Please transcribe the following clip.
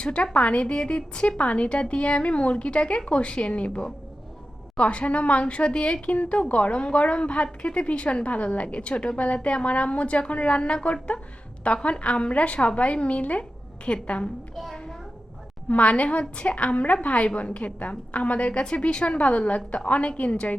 কিছুটা পানি দিয়ে দিচ্ছি। পানিটা দিয়ে আমি মুরগিটাকে কষিয়ে নিব। কষানো মাংস দিয়ে কিন্তু গরম গরম ভাত খেতে ভীষণ ভালো লাগে। ছোটোবেলাতে আমার আম্মু যখন রান্না করতো তখন আমরা সবাই মিলে খেতাম, মানে হচ্ছে আমরা ভাই বোন খেতাম। আমাদের কাছে ভীষণ ভালো লাগতো, অনেক এনজয়।